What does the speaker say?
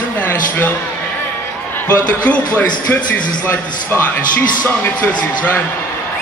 In Nashville. But the cool place, Tootsie's, is like the spot. And she sung at Tootsie's, right?